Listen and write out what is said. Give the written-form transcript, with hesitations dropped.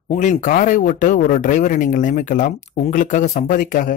உங்களின் காரை ஓட்ட ஒரு டிரைவரை நீங்கள் நியமிக்கலாம். உங்களுக்காக சம்பாதிக்காக.